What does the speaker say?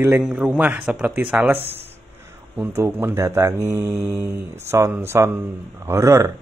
Keliling rumah seperti sales untuk mendatangi sound-sound horor.